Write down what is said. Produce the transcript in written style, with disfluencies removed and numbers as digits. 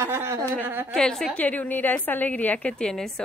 Que Él se quiere unir a esa alegría que tienes.